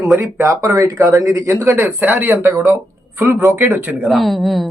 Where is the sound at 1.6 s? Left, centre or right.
Right.